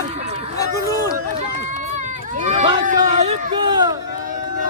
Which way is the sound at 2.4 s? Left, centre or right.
Right.